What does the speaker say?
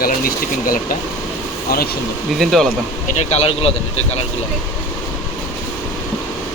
Colour, মিষ্টি pink কালারটা অনেক সুন্দর। ডিজাইনটা আলাদা। এটার কালারগুলো দেন, এটার কালারগুলো।